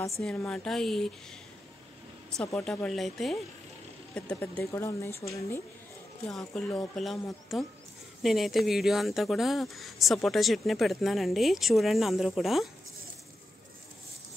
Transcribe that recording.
కాసినాయి అనమాట. ఈ సపోటా పళ్ళు అయితే పెద్ద పెద్దవి కూడా ఉన్నాయి చూడండి. ఈ ఆకుల లోపల మొత్తం నేనైతే వీడియో అంతా కూడా సపోటా చెట్టునే పెడుతున్నానండి, చూడండి అందరూ కూడా.